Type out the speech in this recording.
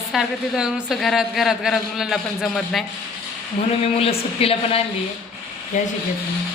सारखं तिथं नुसतं घरात घरात घरात मुलांना पण जमत नाही, म्हणून मी मुलं सुट्टीला पण आणली आहे या शिकत.